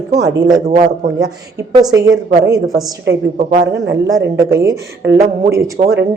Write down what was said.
அடியில் இதுவாக இருக்கும் இல்லையா? இப்போ செய்யறது பாருங்கள், இது ஃபஸ்ட்டு டைப். இப்போ பாருங்கள், நல்லா ரெண்டு கையை நல்லா மூடி வச்சுக்கோங்க. ரெண்டு.